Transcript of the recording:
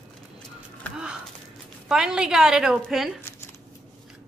Finally got it open.